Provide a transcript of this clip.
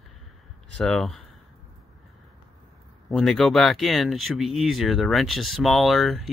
So when they go back in, it should be easier. The wrench is smaller,